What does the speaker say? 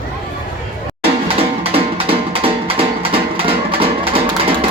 (no speech)